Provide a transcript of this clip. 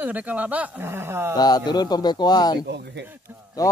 Dek lada. Tah, turun pembekoan.